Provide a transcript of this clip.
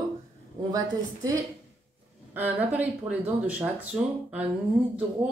On va tester un appareil pour les dents de chez Action, un hydro.